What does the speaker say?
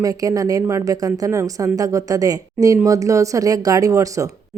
ಆಮ್ಯಾಕೆ ನಾನೇನು ಮಾಡ್ಬೇಕಂತ ನಂಗೆ ಸಂದ ಗೊತ್ತದೆ. ನೀನು ಮೊದಲು ಸರಿಯಾಗಿ ಗಾಡಿ ಓಡಿಸು.